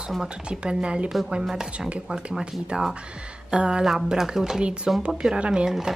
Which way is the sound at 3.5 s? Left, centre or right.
Centre.